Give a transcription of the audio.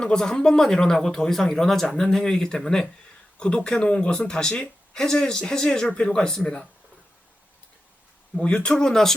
것은 한 번만 일어나고 더 이상 일어나지 않는 행위이기 때문에 구독해 놓은 것은 다시 해지해 줄 필요가 있습니다. 뭐 유튜브나